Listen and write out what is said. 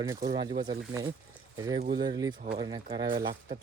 करून अजिबात चालत नाही, रेग्युलरली फवारण्या कराव्या लागतात.